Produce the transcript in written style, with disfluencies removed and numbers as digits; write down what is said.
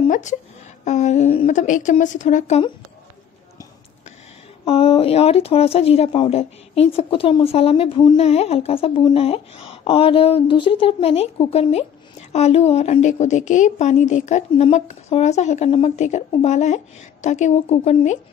चम्मच, मतलब 1 चम्मच से थोड़ा कम, और थोड़ा सा जीरा पाउडर। इन सबको थोड़ा मसाला में भूनना है, हल्का सा भूनना है। और दूसरी तरफ मैंने कुकर में आलू और अंडे को देके पानी देकर नमक, थोड़ा सा हल्का नमक देकर उबाला है, ताकि वो कुकर में।